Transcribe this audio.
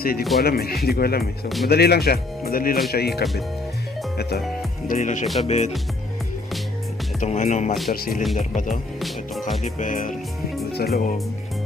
Kasi di ko alam eh. Hindi ko alam eh. So, madali lang siya. Madali lang siya ikabit. Ito. Madali lang siya ikabit. Itong ano, master cylinder ba to? Itong caliper. Sa loob.